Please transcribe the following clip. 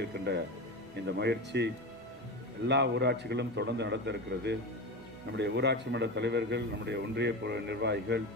இருக்கின்ற இந்த முயற்சி எல்லா ஊராட்சிகளும் தொடர்ந்து நடத்த இருக்கிறது. நம்முடைய ஊராட்சி மன்ற தலைவர்கள், நம்முடைய ஒன்றிய நிர்வாகிகள்.